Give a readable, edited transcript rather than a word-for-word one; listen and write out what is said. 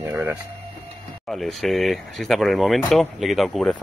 Ya verás. Vale, así está por el momento. Le he quitado el cubre.